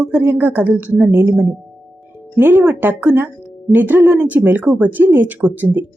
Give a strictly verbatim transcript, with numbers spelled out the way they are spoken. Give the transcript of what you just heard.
అసౌకర్యంగా కదులుతున్న నీలిమని. నీలిమ టక్కున నిద్రలో నుంచి మెలకువ వచ్చి లేచి కూర్చుంది.